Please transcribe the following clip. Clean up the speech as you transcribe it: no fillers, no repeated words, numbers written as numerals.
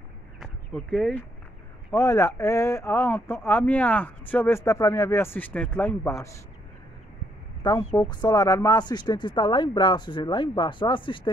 Ok? Olha, a minha... Deixa eu ver se dá pra mim ver assistente lá embaixo. Tá um pouco ensolarado, mas a assistente está lá embaixo, gente. Lá embaixo. A assistente.